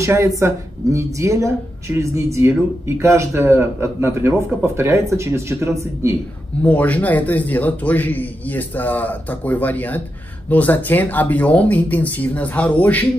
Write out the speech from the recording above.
Получается неделя через неделю, и каждая одна тренировка повторяется через 14 дней. Можно это сделать, тоже есть такой вариант, но затем объем, интенсивность хороший.